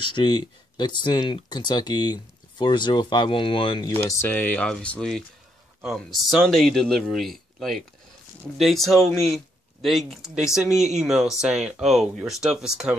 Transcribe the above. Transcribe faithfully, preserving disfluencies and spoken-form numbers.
Street, Lexington, Kentucky, four zero five one one, U S A, obviously. Um, Sunday delivery. Like, they told me, they, they sent me an email saying, oh, your stuff is coming.